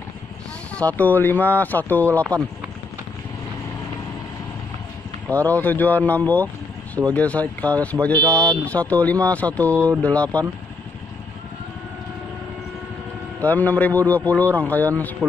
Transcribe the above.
1518. KRL tujuan Nambo sebagai KA 1518. Time 6020, rangkaian 10.